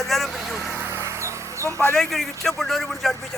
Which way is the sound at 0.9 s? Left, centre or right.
Right.